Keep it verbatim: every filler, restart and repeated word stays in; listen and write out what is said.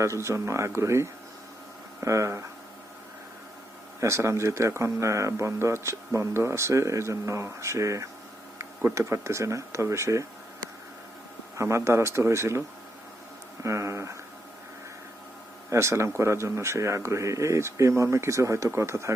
জন্য আগ্রহী। অ্যাসাইলাম যেহেতু এখন বন্ধ আছে বন্ধ আছে এই জন্য সে করতে পারতেছে না। তবে সে আমার দ্বারস্থ হয়েছিল, অ্যাসাইলাম করার জন্য সে আগ্রহী। এই এই মর্মে কিছু হয়তো কথা থাকবে।